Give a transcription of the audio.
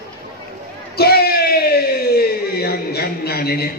Koe angganna nene'